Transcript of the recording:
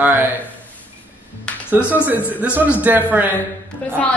All right. So this one's different. But it's not